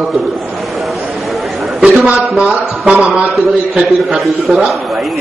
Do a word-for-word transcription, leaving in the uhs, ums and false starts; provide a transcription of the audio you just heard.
තුළ. එතුමාත් මාත් මම අමාත්‍යවරයෙක් හැටියට කටයුතු කරා.